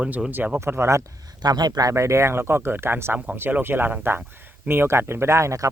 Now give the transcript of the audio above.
สูญเสียพวกฟอสฟอรัสทำให้ปลายใบแดงแล้วก็เกิดการซ้ำของเชื้อโรคเชื้อราต่างๆ มีโอกาสเป็นไปได้นะครับ